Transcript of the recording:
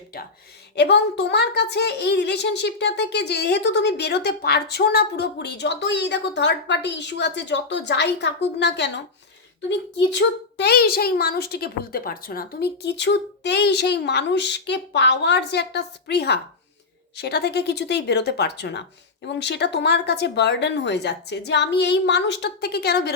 এবং তোমার কাছে এই রিলেশনশিপটা থেকে যেহেতু তুমি বেরোতে পারছো না পুরোপুরি, যতই এই দেখো third party issue আছে, যত যাই থাকুক না কেন, তুমি কিছুতেই সেই মানুষটিকে ভুলতে পারছো না। তুমি কিছুতেই সেই মানুষকে পাওয়ার যে একটা স্পৃহা, সেটা থেকে কিছুতেই বেরোতে পারছো না। এবং সেটা তোমার কাছে বার্ডেন হয়ে যাচ্ছে যে আমি এই মানুষটার থেকে কেন বেরোতে।